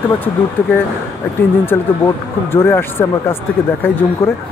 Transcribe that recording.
দেখতে পাচ্ছি দূর থেকে একটি ইঞ্জিন চালিত বোট খুব জোরে আসছে, আমরা কাছ থেকে দেখাই জুম করে।